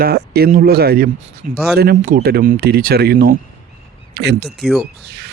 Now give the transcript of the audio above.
എന്നുള്ള കാര്യം ബാലനും കൂട്ടരും തിരിച്ചറിയുന്നു. എന്തൊക്കെയോ.